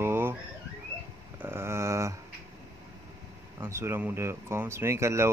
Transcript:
Angsuranmudah.com. Sebenarnya kalau